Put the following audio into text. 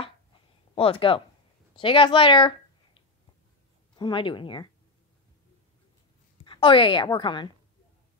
Well, let's go. See you guys later. What am I doing here? Oh, yeah, we're coming.